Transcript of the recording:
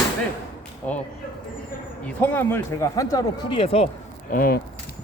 네, 이 성함을 제가 한자로 풀이해서.